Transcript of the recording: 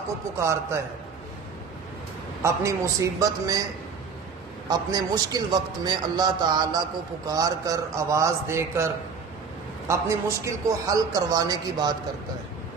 को पुकारता है। अपनी मुसीबत में, अपने मुश्किल वक्त में अल्लाह ताला को पुकार कर, आवाज़ देकर अपनी मुश्किल को हल करवाने की बात करता है।